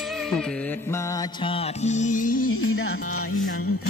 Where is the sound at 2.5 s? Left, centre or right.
Left.